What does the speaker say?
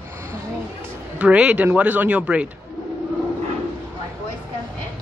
Bread. Bread. And what is on your bread?